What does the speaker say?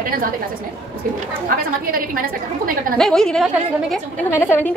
Attendance आते classes में उसके लिए आप ऐसा मत किया करिए कि माइनस करते हमको नहीं करता। नहीं, वही रियलाइज करेंगे घर में कि देखो मैंने 17।